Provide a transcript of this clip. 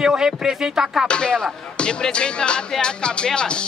Eu represento a capela. Representa até a capela.